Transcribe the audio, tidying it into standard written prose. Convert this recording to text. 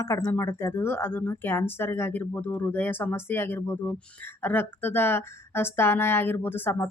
ಕಡಿಮೆ ಮಾಡುತ್ತೆ. ಅದನ್ನು ಕ್ಯಾನ್ಸರ್ಗಾಗಿರ್ಬೋದು, ಹೃದಯ ಸಮಸ್ಯೆ ಆಗಿರ್ಬೋದು, ರಕ್ತದ ಸ್ಥಾನ ಆಗಿರ್ಬೋದು.